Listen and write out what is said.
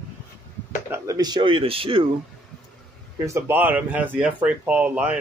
Now, let me show you the shoe. Here's the bottom, has the FRAPOL lion